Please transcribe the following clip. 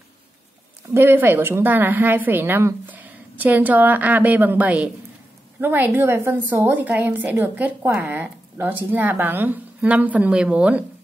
BB phẩy của chúng ta là 2,5 trên cho AB bằng 7. Lúc này đưa về phân số thì các em sẽ được kết quả đó chính là bằng 5/14.